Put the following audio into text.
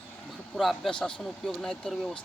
भरपूर अभ्यास असून उपयोग नाही तर व्यवस्था.